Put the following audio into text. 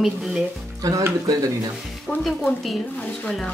Mid-lip. Ano kalbit ko rin kanina? Kunting-kunti lang, halos wala.